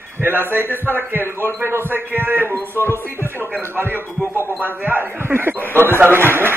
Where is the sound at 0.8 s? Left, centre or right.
Right.